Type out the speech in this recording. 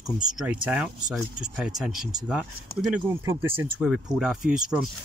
Comes straight out, so just pay attention to that. We're going to go and plug this into where we pulled our fuse from.